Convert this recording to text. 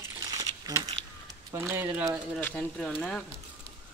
இப்போ வந்து இதில் சென்ட்ரு ஒன்று.